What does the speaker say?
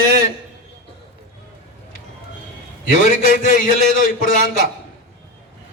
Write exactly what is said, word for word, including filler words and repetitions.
ఎవరికైతే ఇయ్యలేదో ఇప్పటిదాకా.